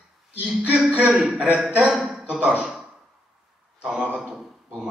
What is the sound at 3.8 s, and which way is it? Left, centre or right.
Speech, right.